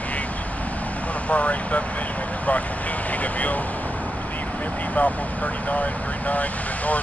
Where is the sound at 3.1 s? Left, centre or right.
Left.